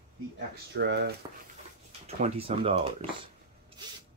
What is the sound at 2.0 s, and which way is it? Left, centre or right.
Speech, centre.